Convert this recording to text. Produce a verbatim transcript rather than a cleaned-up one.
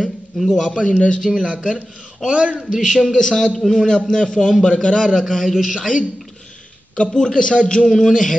उनको वापस इंडस्ट्री में लाकर, और दृश्यम के साथ उन्होंने अपना फॉर्म बरकरार रखा है। जो शाहिद कपूर के साथ जो उन्होंने।